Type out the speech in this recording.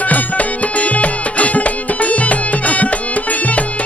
(no speech)